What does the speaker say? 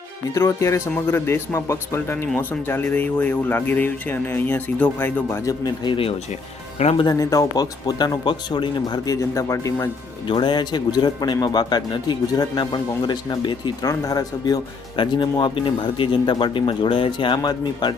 મિત્રો, અત્યારે સમગ્ર દેશમાં પક્ષ પલટાની મોસમ ચાલી રહી હોય એવું લાગી રહ્યું છે અને અહીંયા સીધો ફાયદો ભાજપને થઈ રહ્યો છે. ઘણા બધા નેતાઓ પોતાનો પક્ષ છોડીને ભારતીય જનતા પાર્ટીમાં જોડાયા છે. ગુજરાત પણ એમાં બાકાત નથી. ગુજરાતના પણ કોંગ્રેસના 2થી 3 ધારાસભ્યો રાજીનામું આપીને ભારતીય જનતા પાર્ટીમાં જોડાયા છે. આમ આદમી પાર્ટી.